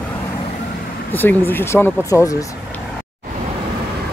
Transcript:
Deswegen muss ich jetzt schauen, ob er zu Hause ist.